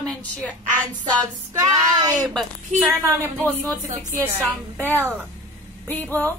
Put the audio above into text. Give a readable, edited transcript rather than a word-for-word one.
Comment, share, and subscribe. Turn on the post notification bell. People.